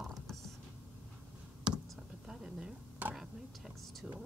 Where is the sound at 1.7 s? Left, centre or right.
Centre.